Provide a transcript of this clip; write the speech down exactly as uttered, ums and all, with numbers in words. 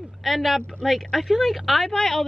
End up, like, I feel like I buy all the